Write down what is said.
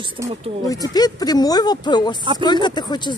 Стоматолог. Ну и теперь прямой вопрос. Сколько ты хочешь